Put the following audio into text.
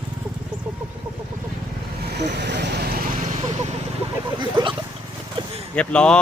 เรียบร้